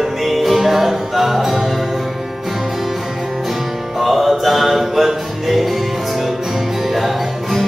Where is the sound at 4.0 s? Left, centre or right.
Centre.